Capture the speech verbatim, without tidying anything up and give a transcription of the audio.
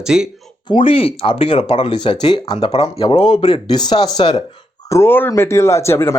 புலி அப்படிங்கிற படம் ரிலீஸ் ஆச்சு. அந்த படம் எவ்வளோ பெரிய disaster, troll material ஆச்சு அப்படின்னு நம்ம.